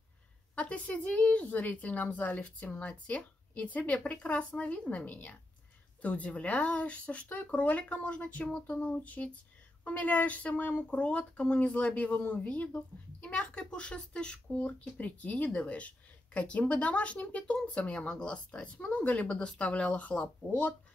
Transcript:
А ты сидишь в зрительном зале в темноте, и тебе прекрасно видно меня. Ты удивляешься, что и кролика можно чему-то научить, умиляешься моему кроткому, незлобивому виду и мягкой пушистой шкурке, прикидываешь, каким бы домашним питомцем я могла стать, много ли бы доставляла хлопот.